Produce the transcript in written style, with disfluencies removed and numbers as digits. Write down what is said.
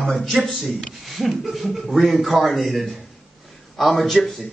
I'm a gypsy reincarnated. I'm a gypsy.